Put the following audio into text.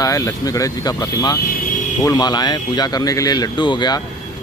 है लक्ष्मी गणेश जी का प्रतिमा, फूल मालाएं, पूजा करने के लिए लड्डू हो गया।